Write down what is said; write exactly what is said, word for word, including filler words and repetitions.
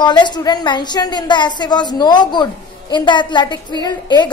College student mentioned in the essay was no good in the athletic field. ایہہ۔